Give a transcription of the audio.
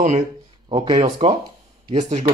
Ok, Osko? Jesteś gotowy?